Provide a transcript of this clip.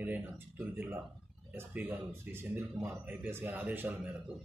చిత్తూరు జిల్లా ఎస్పీ గారు శ్రీ సెంధిల్ కుమార్ ఐపీఎస్ గారి ఆదేశాల మేరకు.